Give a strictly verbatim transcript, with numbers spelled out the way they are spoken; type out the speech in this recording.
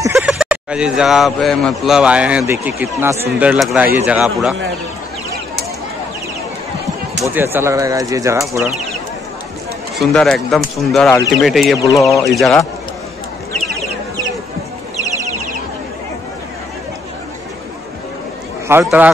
इस जगह पे मतलब आए हैं, देखिए कितना सुंदर लग रहा है ये जगह पूरा, बहुत ही अच्छा लग रहा है गाइस ये जगह पूरा सुंदर, एकदम सुंदर, अल्टीमेट है ये बोलो ये जगह। हर तरह।